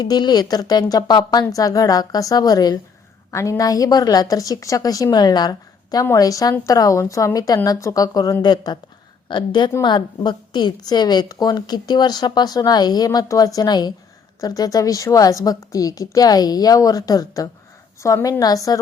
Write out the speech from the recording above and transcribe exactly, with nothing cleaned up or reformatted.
दिली तर त्यांच्या पापांचा घडा कसा भरेल आणि नाही भरला तर शिक्षा कशी मिळणार? त्यामुळे शांत राहून स्वामी त्यांना चुका करून देतात. अध्यात्मात, भक्तीत, सेवेत कोण किती वर्षापासून आहे हे महत्त्वाचे नाही, तर त्याचा विश्वास, भक्ती किती आहे यावर ठरतं. स्वामींना सर्व.